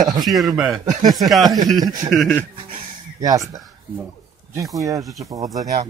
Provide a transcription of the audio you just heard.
Firmę Sky. Jasne. No. Dziękuję, życzę powodzenia.